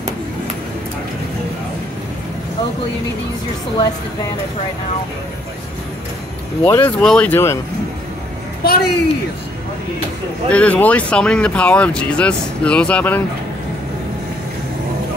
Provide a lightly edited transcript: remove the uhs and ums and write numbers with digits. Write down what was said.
Oakley, you need to use your Celeste advantage right now. What is Willie doing? Buddies! Is Willie summoning the power of Jesus? Is that what's happening?